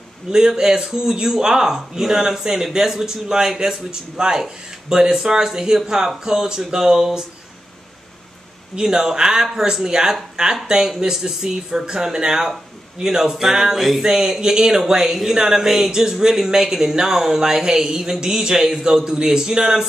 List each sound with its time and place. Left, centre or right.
0.3 s a man's voice: centre
8.7 s a man's voice: centre